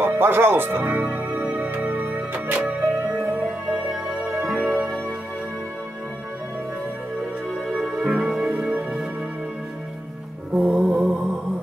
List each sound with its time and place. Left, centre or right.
0.0 s speech: right
0.8 s music: centre
7.6 s music: centre
10.5 s music: centre